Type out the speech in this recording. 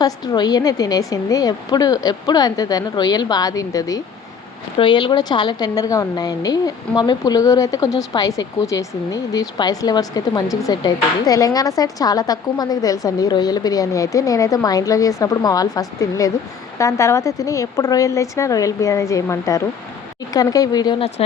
First రొయ్యనే తినేసింది. ఎప్పుడు ఎప్పుడు అంతే, తను రొయ్యలు బాగా తింటుంది. రొయ్యలు కూడా చాలా టెండర్గా ఉన్నాయండి. మమ్మీ పులిహోర అయితే కొంచెం స్పైస్ ఎక్కువ చేసింది. ఇది స్పైస్ లవర్స్కి అయితే మంచిగా సెట్ అవుతుంది. తెలంగాణ సైడ్ చాలా తక్కువ మందికి తెలుసండి రొయ్యల బిర్యానీ అయితే. నేనైతే మా ఇంట్లో చేసినప్పుడు మా వాళ్ళు ఫస్ట్ తినలేదు, దాని తర్వాత తిని ఎప్పుడు రొయ్యలు తెచ్చినా రొయ్యల బిర్యానీ చేయమంటారు. మీకు కనుక ఈ వీడియో నచ్చిన